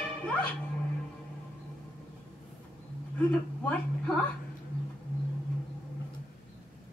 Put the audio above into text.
Ah! Who the what? Huh?